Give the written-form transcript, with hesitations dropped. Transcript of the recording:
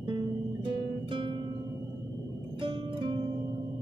(no speech)